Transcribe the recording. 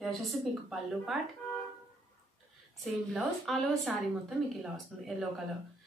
ఇది వచ్చేసి మీకు పళ్ళు part, same blouse, all over sari మొత్తం మీకు ఇలా వస్తుంది ఎల్లో కలర్.